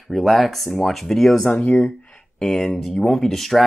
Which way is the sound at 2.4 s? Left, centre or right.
Centre.